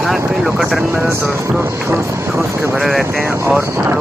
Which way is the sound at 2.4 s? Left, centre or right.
Right.